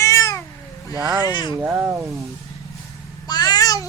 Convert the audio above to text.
Yum, yum.